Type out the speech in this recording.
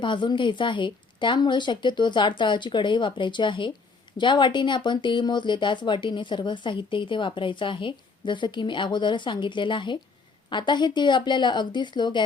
भाजून घ्यायचं आहे, त्यामुळे शक्यतो जाड तळाची कढई वापरायची आहे. ज्या वाटीने आपण तीळ मोजले त्याच वाटीने सर्व साहित्य इथे वापरायचं आहे, जसं की मी अगोदरच सांगितलेलं आहे. आता हे तीळ आपल्याला अगदी स्लो गॅस.